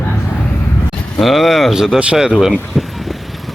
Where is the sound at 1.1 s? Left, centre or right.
Centre.